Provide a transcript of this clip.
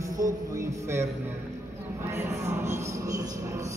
Fogo do inferno.